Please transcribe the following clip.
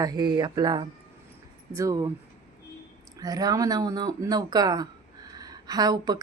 आहे आपला जो रामनौका हा.